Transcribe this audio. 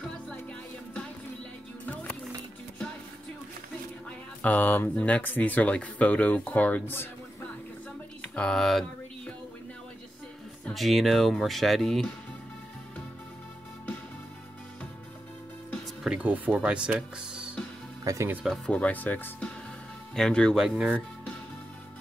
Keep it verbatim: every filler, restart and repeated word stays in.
Um, next, these are like photo cards. Uh, Gino Marchetti. It's pretty cool, four by six. I think it's about four by six. Andrew Wegner.